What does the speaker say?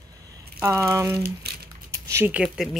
She gifted me.